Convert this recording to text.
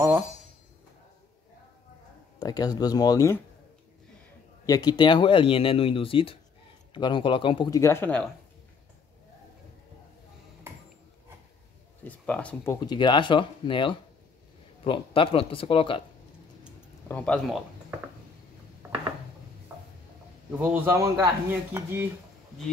Ó. Tá aqui as duas molinhas. E aqui tem a arruelinha, né, no induzido. Agora vamos colocar um pouco de graxa nela. Vocês passam um pouco de graxa, ó, nela. Pronto, tá pronto, tá ser colocado. Agora vamos para as molas. Eu vou usar uma garrinha aqui de